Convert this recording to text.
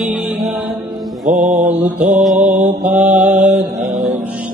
Voltou para o